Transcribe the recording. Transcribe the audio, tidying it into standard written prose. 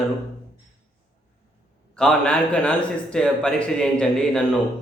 Narco analysis పరీక్ష చేయించండి, నన్ను.